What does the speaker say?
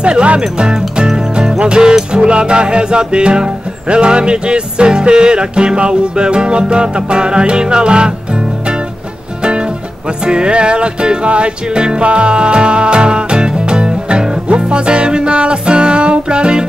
Sei lá, meu irmão. Uma vez fui lá na rezadeira, ela me disse certeira que maúba é uma planta para inalar. Vai ser ela que vai te limpar. Vou fazer uma inalação pra limpar.